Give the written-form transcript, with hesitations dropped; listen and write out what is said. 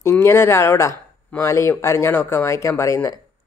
ഇങ്ങനെ ഒരാളോടാ മാലയും അരഞ്ഞാണമൊക്കെ വാങ്ങിക്കാൻ പറയുന്നത്.